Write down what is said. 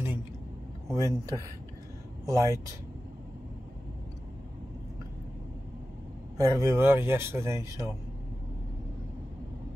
Winter light where we were yesterday, so.